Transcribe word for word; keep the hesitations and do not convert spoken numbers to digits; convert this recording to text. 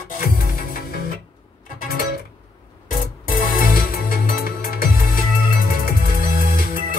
(no speech)